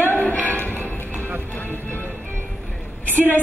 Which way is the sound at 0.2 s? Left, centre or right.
Left.